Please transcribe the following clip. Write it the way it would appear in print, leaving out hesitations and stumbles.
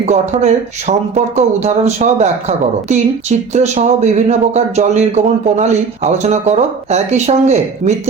গঠনের সম্পর্ক উদাহরণ সহ ব্যাখ্যা করো। 3, চিত্র সহ বিভিন্ন প্রকার জল নির্গমন প্রণালী আলোচনা করো। একই সঙ্গে।